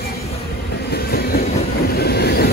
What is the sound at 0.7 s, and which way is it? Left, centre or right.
Train, left.